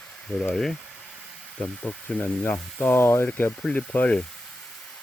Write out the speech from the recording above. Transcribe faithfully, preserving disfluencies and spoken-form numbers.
물을 듬뿍 주면요. 또 이렇게 풀잎을.